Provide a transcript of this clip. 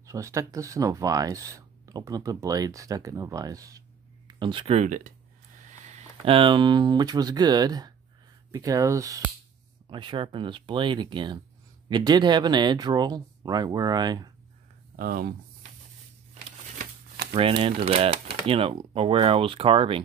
So I stuck this in a vise, opened up the blade, stuck it in a vise, unscrewed it, which was good because I sharpened this blade again. It did have an edge roll right where I ran into that, you know, or where I was carving.